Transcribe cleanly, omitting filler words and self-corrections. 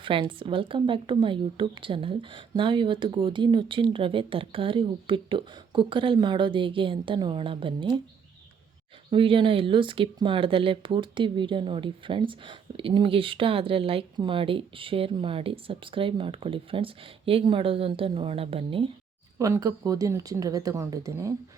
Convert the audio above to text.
Friends, welcome back to my YouTube channel. ನಾವಿವತ್ತು ಗೋಧಿ ನುಚ್ಚಿನ ರವೆ ತರಕಾರಿ ಉಪ್ಪಿಟ್ಟು ಕುಕ್ಕರಲ್ಲಿ ಮಾಡೋದು ಹೇಗೆ ಅಂತ ನೋಡೋಣ ಬನ್ನಿ. ವಿಡಿಯೋನ ಎಲ್ಲೂ ಸ್ಕಿಪ್ ಮಾಡ್ದಲ್ಲೇ ಪೂರ್ತಿ ವಿಡಿಯೋ ನೋಡಿ ಫ್ರೆಂಡ್ಸ್. ನಿಮಗೆ ಇಷ್ಟ ಆದರೆ ಲೈಕ್ ಮಾಡಿ, ಶೇರ್ ಮಾಡಿ, ಸಬ್ಸ್ಕ್ರೈಬ್ ಮಾಡ್ಕೊಳ್ಳಿ ಫ್ರೆಂಡ್ಸ್. ಹೇಗೆ ಮಾಡೋದು ಅಂತ ನೋಡೋಣ ಬನ್ನಿ. 1 ಕಪ್ ಗೋಧಿ ನುಚ್ಚಿನ ರವೆ ತೊಗೊಂಡಿದ್ದೀನಿ.